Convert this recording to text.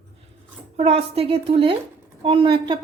রস থেকে তুলে অন্য একটা।